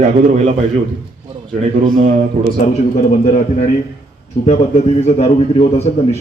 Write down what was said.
अगोदर व्हायला पाहिजे होती, जेणेकरून थोडं दारूची दुकानं बंद राहतील आणि छुप्या पद्धतीने जर दारू विक्री होत असेल तर.